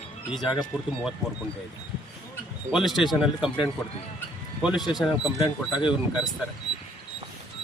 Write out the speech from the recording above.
ಈ ಜಾಗ ಪೂರ್ತಿ 33 ಗುಂಟೆ ಇದೆ. ಪೊಲೀಸ್ ಸ್ಟೇಷನಲ್ಲಿ ಕಂಪ್ಲೇಂಟ್ ಕೊಡ್ತೀವಿ. ಪೊಲೀಸ್ ಸ್ಟೇಷನಲ್ಲಿ ಕಂಪ್ಲೇಂಟ್ ಕೊಟ್ಟಾಗ ಇವ್ರನ್ನ ಕರೆಸ್ತಾರೆ.